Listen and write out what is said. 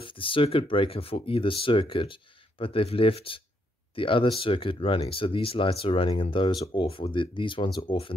The circuit breaker for either circuit, but they've left the other circuit running. So these lights are running and those are off, or these ones are off and